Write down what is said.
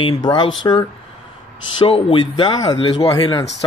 Browser. So with that, let's go ahead and start.